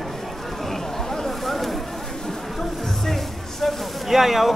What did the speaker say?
Don't say circle. Yeah.